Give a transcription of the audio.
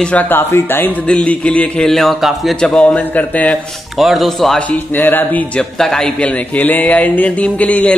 मिश्रा काफी टाइम से दिल्ली के लिए खेल रहे हैं और काफी अच्छा परफॉर्मेंस करते हैं। और दोस्तों आशीष नेहरा भी जब तक आईपीएल में खेले हैं या इंडियन टीम के लिए।